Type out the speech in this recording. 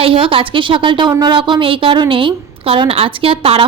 যাই হোক, আজকের সকালটা অন্যরকম এই কারণেই, কারণ আজকে আর তাড়া।